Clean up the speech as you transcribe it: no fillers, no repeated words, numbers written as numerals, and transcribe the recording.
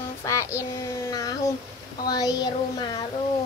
Fa innahum ghairu.